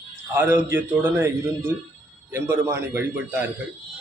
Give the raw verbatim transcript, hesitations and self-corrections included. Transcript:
ஆரோக்கியத்துடனே இருந்து எம்பெருமானை வழிபட்டார்கள்.